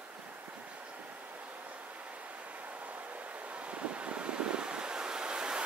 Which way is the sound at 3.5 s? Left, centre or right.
Right.